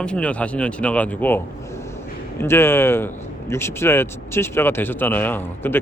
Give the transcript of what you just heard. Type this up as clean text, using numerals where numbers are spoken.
30년, 40년 지나가지고 이제 60세, 70세가 되셨잖아요. 근데.